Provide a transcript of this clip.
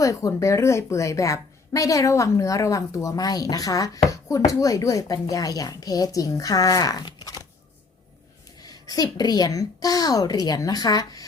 วยคนไปเรื่อยเปื่อยแบบ ไม่ได้ระวังเนื้อระวังตัวไม่นะคะ คุณช่วยด้วยปัญญาอย่างแท้จริงค่ะ10เหรียญ9เหรียญนะคะ